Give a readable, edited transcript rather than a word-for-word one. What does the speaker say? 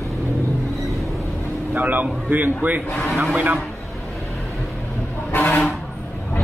Cháo lòng Huyền Quê 50 năm.